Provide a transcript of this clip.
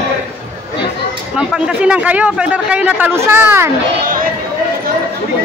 Mampangasinan kayo, pwede kayo natalusan.